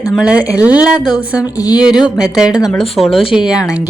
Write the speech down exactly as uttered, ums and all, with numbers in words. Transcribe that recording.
നമ്മൾ എല്ലാ ദിവസവും ഈ ഒരു മെത്തേഡ് നമ്മൾ ഫോളോ ചെയ്യുകയാണെങ്കിൽ.